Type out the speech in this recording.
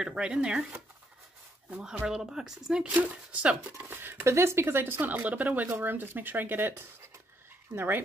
Right in there. And then we'll have our little box. Isn't that cute? So for this, because I just want a little bit of wiggle room, just make sure I get it in the right